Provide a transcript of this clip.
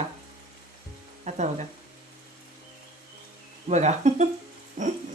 आता बघा बघा.